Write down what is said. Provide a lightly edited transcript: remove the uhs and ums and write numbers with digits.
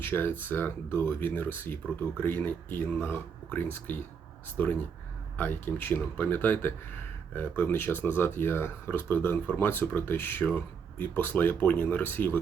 Долучається до війни Росії проти України і на українській стороні. А яким чином? Пам'ятаєте, певний час назад я розповідав інформацію про те, що і посла Японії на Росії.